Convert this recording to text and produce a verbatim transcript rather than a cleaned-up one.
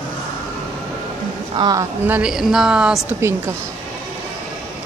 А, на, на ступеньках.